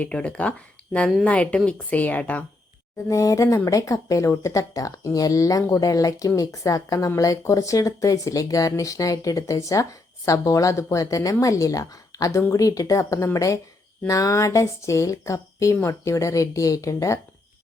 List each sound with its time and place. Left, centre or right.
0.0 s a woman's voice: centre
3.1 s speech: left